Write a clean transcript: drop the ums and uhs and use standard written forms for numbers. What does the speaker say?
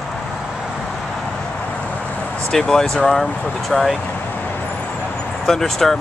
Stabilizer arm for the trike. Thunderstar